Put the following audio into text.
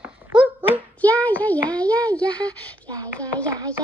Ooh, ooh, yeah, yeah, yeah, yeah, yeah, yeah, yeah, yeah.